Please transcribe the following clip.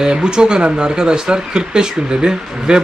Bu çok önemli arkadaşlar. 45 günde bir ve